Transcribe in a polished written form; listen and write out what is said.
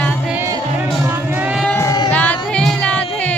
Radhe Radhe Radhe.